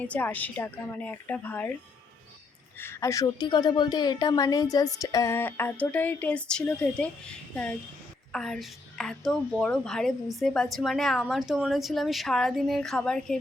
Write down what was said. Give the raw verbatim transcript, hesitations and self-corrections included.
নিয়েছে আশি টাকা, মানে একটা ভাঁড়। আর সত্যি কথা বলতে এটা মানে জাস্ট এতটাই টেস্ট ছিল খেতে, আর এত বড় ভাঁড়ে বুঝতে পারছো, মানে আমার তো মনে হচ্ছিলো আমি সারাদিনের খাবার খেয়ে।